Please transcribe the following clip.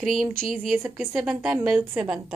Cream, चीज़, ये सब किससे बनता है? मिल्क से बनता है।